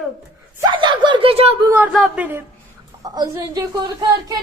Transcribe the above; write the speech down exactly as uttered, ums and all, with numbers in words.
Senden korkacağım mı var lan benim? Az önce korkarken.